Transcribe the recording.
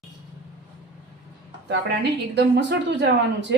તો આપણે આને એકદમ મસળતું જવાનું છે.